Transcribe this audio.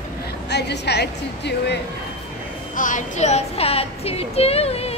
I just had to do it. I just had to do it.